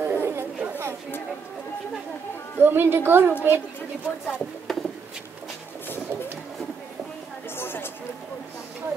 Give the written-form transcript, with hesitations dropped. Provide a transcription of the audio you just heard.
You want me to go to bed?